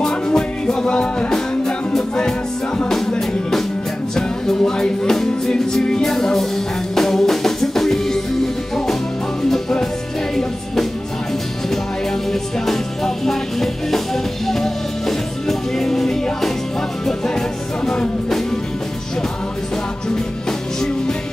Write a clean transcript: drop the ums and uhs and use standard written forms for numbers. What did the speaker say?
One wave of her hand and the fair summer lady can turn the white fields into yellow and gold. To breeze through the corn on the first day of springtime, to lie under skies of magnificent blue. Just look in the eyes of the fair summer lady. She'll harness our dreams, she'll make.